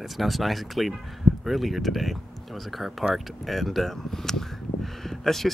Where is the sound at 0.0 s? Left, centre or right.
Centre.